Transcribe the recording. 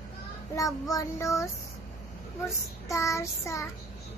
Labanos, mustasa.